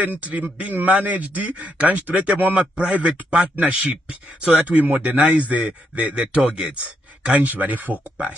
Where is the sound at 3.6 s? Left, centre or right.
Right.